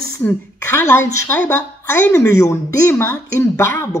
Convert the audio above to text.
Karl-Heinz Schreiber 1 Million D-Mark in bar.